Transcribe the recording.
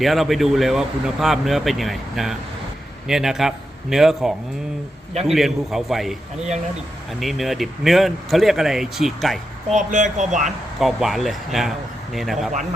เดี๋ยวเราไปดูเลยว่าคุณภาพเนื้อเป็นยังไงนะฮะเนี่ยนะครับ เนื้อของ ทุเรียนภูเขาไฟ อันนี้ยังเนื้อดิบ อันนี้เนื้อดิบเนื้อเขาเรียกอะไรฉีกไก่ กรอบเลยกรอบหวาน กรอบหวานเลยนะนี่นะครับ กรอบหวาน.